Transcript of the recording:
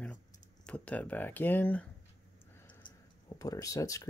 I'm going to put that back in. We'll put our set screw.